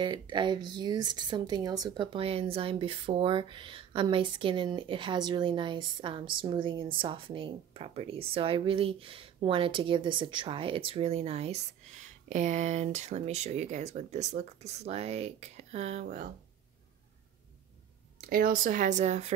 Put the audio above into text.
I've used something else with papaya enzyme before on my skin, and it has really nice smoothing and softening properties. So I really wanted to give this a try. It's really nice. And let me show you guys what this looks like. Well, it also has a